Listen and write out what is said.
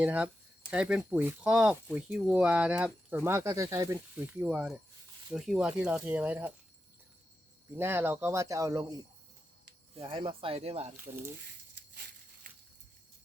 นะครับ ใช้เป็นปุ๋ยคอกปุ๋ยขี้วัวนะครับ ส่วนมากก็จะใช้เป็นปุ๋ยขี้วัวเนี่ยดูขี้วัวที่เราเทไว้นะครับ ปีหน้าเราก็ว่าจะเอาลงอีก เพื่อให้มะไฟได้หวานกว่านี้